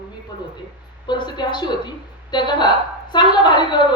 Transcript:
मी पण होते. परिस्थिती अशी होती, त्या घरात चांगलं भारी घर.